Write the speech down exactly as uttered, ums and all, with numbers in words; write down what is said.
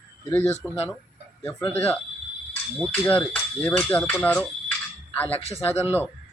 తెలియజేసుకుంటున్నాను. డెఫినెట్గా మూర్తి గారు ఏవైతే అనుకున్నారో ఆ లక్ష్య సాధనలో.